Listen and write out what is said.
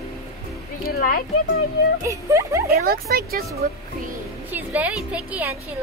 Do you like it, are you? It looks like just whipped cream. She's very picky and she